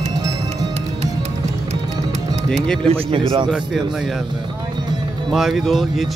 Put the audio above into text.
Yenge bile makinesi bıraktı, yanına geldi. Mavi dolu geç.